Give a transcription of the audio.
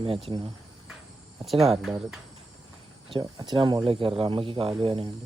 അച്ഛനാ കയറാറ്. അച്ഛനാ മുകളിലേക്ക് കയറാറ്. അമ്മയ്ക്ക് കാല് വേദനയുണ്ട്.